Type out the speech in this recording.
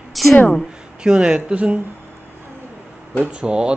Tune. Tune의 뜻은? 그렇죠.